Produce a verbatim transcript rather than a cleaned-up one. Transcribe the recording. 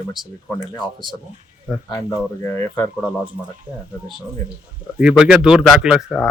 Limits ಅಲ್ಲಿ ಇಟ್ಕೊಂಡಿಲ್ಲಿ ಆಫೀಸಲ್ಲಿ. And ಅವ್ರಿಗೆ F I R ಕೂಡ ಲಾಡ್ಜ್ ಮಾಡೋಕ್ಕೆ ನಿರ್ದೇಶನ ನೀಡಿದ್ದಾರೆ. ಈ ಬಗ್ಗೆ ದೂರ್ ದಾಖಲ.